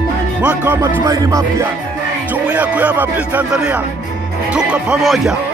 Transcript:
Mwaka wa matumaini mapya. Jumuiya Kuu ya Baptisti Tanzania, tuko pamoja.